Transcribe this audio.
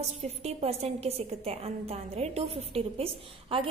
50%ಗೆ ಸಿಗುತ್ತೆ ಅಂತ ಅಂದರೆ 250 ರುಪೀಸ್. ಹಾಗೆ.